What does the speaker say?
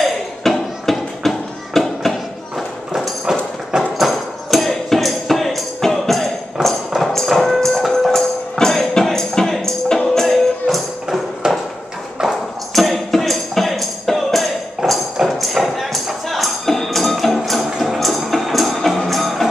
Shake, shake, shake, go lay. Shake, shake, shake, go lay. Shake, shake, shake, go lay. And back to the top.